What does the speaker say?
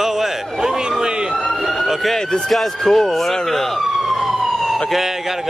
Go away. What do you mean we? Okay, this guy's cool, whatever. Okay, I gotta go.